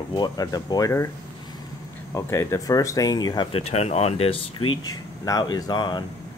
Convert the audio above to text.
The boiler. Okay, the first thing you have to turn on this switch. Now it's on.